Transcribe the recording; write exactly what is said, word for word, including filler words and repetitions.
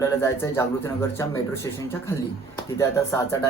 आपल्याला जायचं आहे जागृतीनगरच्या मेट्रो स्टेशनच्या खाली. तिथे आता सहाचा.